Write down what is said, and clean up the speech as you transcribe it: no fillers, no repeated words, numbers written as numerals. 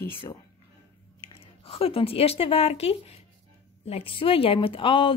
Hierso. Goed, ons eerste werkie lyk so, jy moet al